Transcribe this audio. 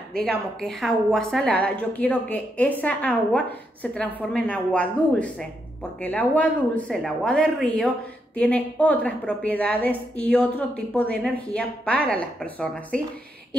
Digamos que es agua salada, yo quiero que esa agua se transforme en agua dulce, porque el agua dulce, el agua de río, tiene otras propiedades y otro tipo de energía para las personas, ¿sí?